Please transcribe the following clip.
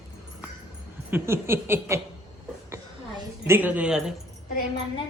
दिख रहा है यार, देख। Preman.